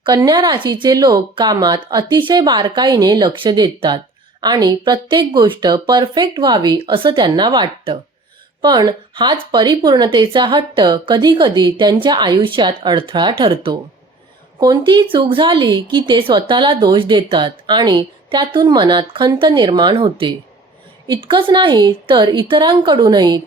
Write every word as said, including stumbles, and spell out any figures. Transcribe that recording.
कन्या राशीचे लोक कामात अतिशय बारकाईने लक्ष देतात आणि प्रत्येक गोष्ट परफेक्ट व्हावी असं त्यांना वाटतं. पण हाच परिपूर्णतेचा हट्ट कधीकधी त्यांच्या आयुष्यात अडथळा ठरतो. कोणतीही चूक झाली की ते स्वतःला दोष देतात आणि त्यातून मनात खंत निर्माण होते. इतकंच नाही तर इतरांकडूनही.